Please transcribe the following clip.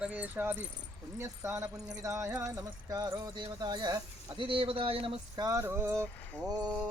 ప్రవేశాది పుణ్యస్థాన పుణ్యవిధాయ నమస్కారో దేవతాయ అధిదేవతాయ నమస్కారో. ఓ.